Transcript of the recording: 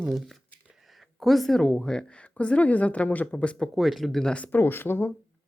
Козироги. Козироги завтра може побезпокоїть людина з прошлого.